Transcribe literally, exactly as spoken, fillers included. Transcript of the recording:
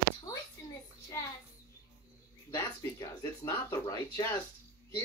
Toys in this chest. That's because it's not the right chest.